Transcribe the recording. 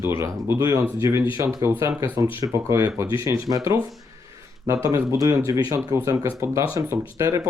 Duże. Budując 98 są 3 pokoje po 10 metrów. Natomiast budując 98 z poddaszem są 4